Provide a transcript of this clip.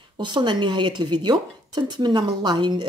وصلنا لنهاية الفيديو، تنتمنى من الله.